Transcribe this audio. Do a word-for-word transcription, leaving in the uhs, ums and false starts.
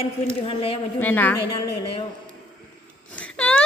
ขึ้นอยู่หันแล้วมันอยู่ แม่นะ อยู่ในนั้นเลยแล้ว